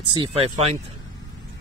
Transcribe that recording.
Let's see if I find.